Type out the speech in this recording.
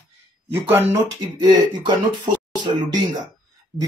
You cannot force Raila Odinga.